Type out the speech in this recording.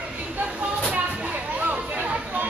Leave the phone back here. Go, get the phone.